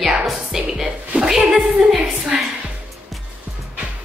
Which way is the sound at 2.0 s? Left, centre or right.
Centre.